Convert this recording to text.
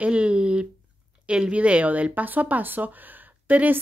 el video del paso a paso, tres.